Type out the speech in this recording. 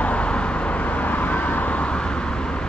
(no speech)